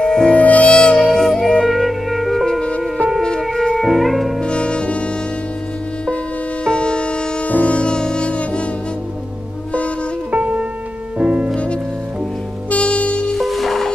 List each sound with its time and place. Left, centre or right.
0.0 s music: centre
0.3 s music: left
0.7 s music: left
1.1 s music: centre
3.2 s music: centre
3.7 s music: centre
4.4 s music: left
6.6 s music: left
10.3 s music: right
12.6 s music: left
13.3 s music: centre